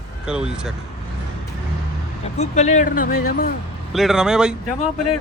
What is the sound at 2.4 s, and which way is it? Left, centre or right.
Speech, left.